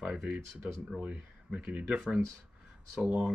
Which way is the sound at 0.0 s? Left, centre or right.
Centre.